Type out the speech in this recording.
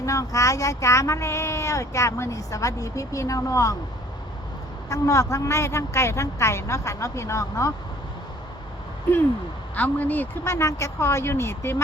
น้องคะยายจ๋ามาแล้วจ้ามื้อนี้สวัสดีพี่ๆน้องๆทั้งนอกทั้งในทั้งไกลทั้งไกลเนาะค่ะเนาะพี่น้องเนาะ เอามื้อนี้คือมานั่งแกคออยู่นี่ติ